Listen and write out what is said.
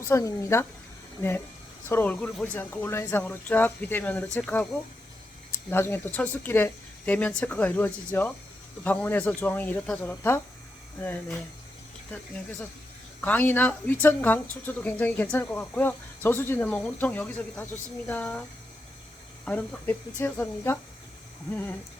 우선입니다. 네, 서로 얼굴을 보지 않고 온라인상으로 쫙 비대면으로 체크하고 나중에 또 철수길에 대면 체크가 이루어지죠. 또 방문해서 조항이 이렇다 저렇다. 네. 기타, 네, 그래서 강이나 위천강 출처도 굉장히 괜찮을 것 같고요. 저수지는 뭐 온통 여기저기 다 좋습니다. 아름답고 예쁜 채여사입니다.